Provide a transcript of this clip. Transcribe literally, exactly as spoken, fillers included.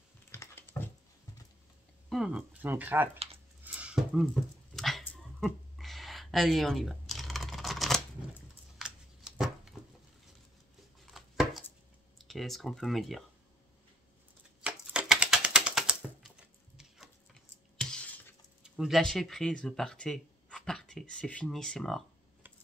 Mmh, on craque. Mmh. Allez, on y va. Qu'est-ce qu'on peut me dire? Vous lâchez prise, vous partez, vous partez, c'est fini, c'est mort.